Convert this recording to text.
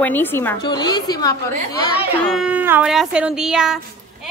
Buenísima. Chulísima, por cierto. Ahora va a ser un día.